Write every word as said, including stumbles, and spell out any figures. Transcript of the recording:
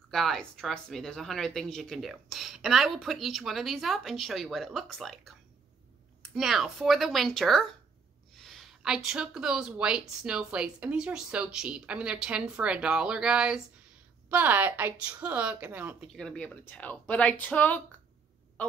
Guys, trust me, there's a hundred things you can do. And I will put each one of these up and show you what it looks like. Now, for the winter, I took those white snowflakes, and these are so cheap. I mean, they're ten for a dollar, guys. But I took, and I don't think you're gonna be able to tell, but I took a